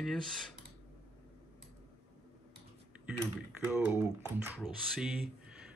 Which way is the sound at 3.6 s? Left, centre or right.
Centre.